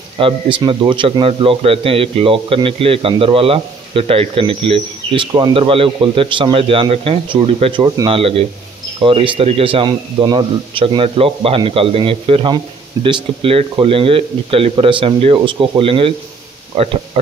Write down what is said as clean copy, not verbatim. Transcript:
अब इसमें दो चकनट लॉक रहते हैं, एक लॉक करने के लिए, एक अंदर वाला जो टाइट करने के लिए। इसको अंदर वाले को खोलते समय ध्यान रखें चूड़ी पे चोट ना लगे। और इस तरीके से हम दोनों चकनट लॉक बाहर निकाल देंगे। फिर हम डिस्क प्लेट खोलेंगे, जो कैलिपर असेंबली है उसको खोलेंगे।